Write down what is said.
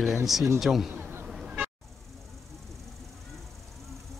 嶺仙蹤。